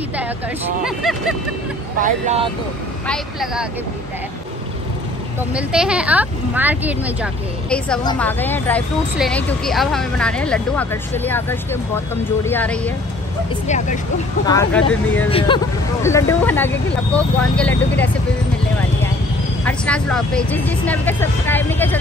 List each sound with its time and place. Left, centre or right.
0.8 s speech: centre
2.0 s speech: right
3.1 s speech: centre
5.5 s speech: centre
8.0 s speech: centre
13.7 s speech: left
14.4 s speech: centre
19.6 s speech: centre